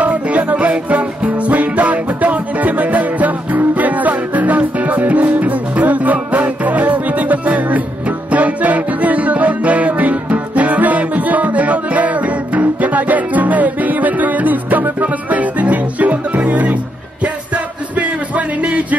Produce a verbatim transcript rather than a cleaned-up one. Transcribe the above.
The generator, sweet dog, but don't intimidate her. Get something, everything but Mary. Your take is in the ordinary. Your image is ordinary. Can I get two, maybe even three of these coming from a space that teach you of the Pleiades? Can't stop the spirits when they need you.